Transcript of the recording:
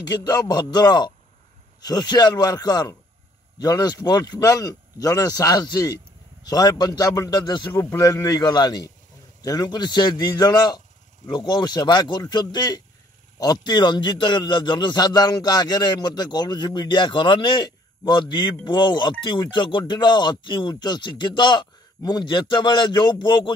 ଶିକ୍ଷିତ, ଭଦ୍ର, social worker, ଜଣେ sportsman, ଜଣେ ସାହସୀ, 155ଟା ଦେଶକୁ ପ୍ଲେନ୍ ନେଇଗଲାଣି। ତେଣୁକରି ସେ ଦୁଇ ଜଣ ଲୋକ ସେବା କରୁଛନ୍ତି। ଅତି ରଞ୍ଜିତ ଜନସାଧାରଣଙ୍କ ଆଗରେ ମୋତେ କୌଣସି ମିଡ଼ିଆ କରନି। ମୋ ଦୁଇ ପୁଅ ଅତି ଉଚ୍ଚ କୋଟିର, ଅତି ଉଚ୍ଚ ଶିକ୍ଷିତ। ମୁଁ ଯେତେବେଳେ ଯେଉଁ ପୁଅକୁ।